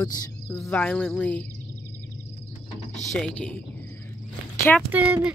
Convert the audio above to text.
It's violently shaky. Captain.